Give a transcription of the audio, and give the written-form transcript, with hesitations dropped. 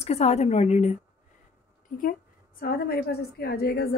के साथ एम्ब्रॉयडर्ड है, ठीक है। साथ हमारे पास इसके आ जाएगा।